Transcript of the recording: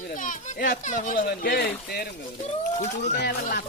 এ আত্মা হলো। কে? কুকুর।